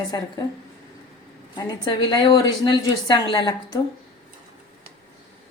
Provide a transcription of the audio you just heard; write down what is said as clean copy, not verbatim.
सारखं आणि चवीलाही original juice चांगला लागतो.